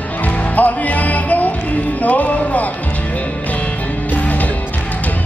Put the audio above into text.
Honey, I don't need no rocket ship.